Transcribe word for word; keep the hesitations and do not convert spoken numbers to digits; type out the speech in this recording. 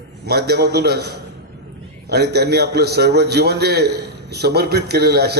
माध्यमातूनच आणि त्यांनी आपलं सर्व जीवन जे समर्पित केलेलं आहे अशा.